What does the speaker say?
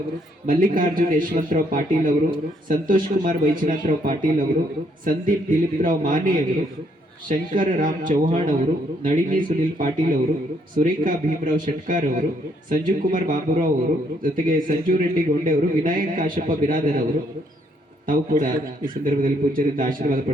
ಮಲ್ಲಿಕಾರ್ಜುನ್ ಯಶವಂತರಾವ್ ಪಾಟೀಲ್ ಅವರು, ಸಂತೋಷ್ ಕುಮಾರ್ ವೈಜನಾಥರಾವ್ ಪಾಟೀಲ್ ಅವರು, ಸಂದೀಪ್ ದಿಲೀಪ್ರಾವ್ ಮಾನೆ ಅವರು, ಶಂಕರ ರಾಮ್ ಚೌಹಾಣ್ ಅವರು, ನಳಿನಿ ಸುನಿಲ್ ಪಾಟೀಲ್ ಅವರು, ಸುರೇಖಾ ಭೀಮರಾವ್ ಶೆಟ್ಕಾರ್ ಅವರು, ಸಂಜು ಕುಮಾರ್ ಬಾಬುರಾವ್ ಅವರು, ಜೊತೆಗೆ ಸಂಜು ರೆಡ್ಡಿ ಗೊಂಡೆ ಅವರು, ವಿನಾಯಕ್ ಕಾಶಪ್ಪ ಬಿರಾದರ್ ಅವರು. ತಾವು ಕೂಡ ಈ ಸಂದರ್ಭದಲ್ಲಿ ಪೂಜ್ಯರಿಂದ ಆಶೀರ್ವಾದ.